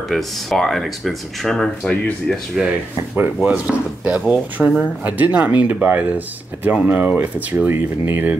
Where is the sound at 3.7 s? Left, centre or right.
Centre.